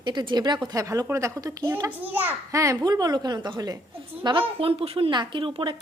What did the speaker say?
এটা জেব্রা কোথায়? ভালো করে দেখো তো কি ওটা। জিরাফ। হ্যাঁ, ভুল বলো কেন তাহলে? বাবা, কোন পশুর নাকের উপর একটা